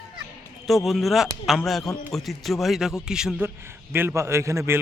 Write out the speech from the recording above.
তো বন্ধুরা, আমরা এখন ঐতিহ্যবাহী দেখো কি সুন্দর বেল, এখানে বেল।